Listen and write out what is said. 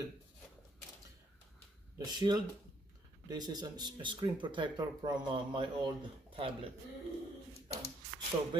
The shield, this is a screen protector from my old tablet. So.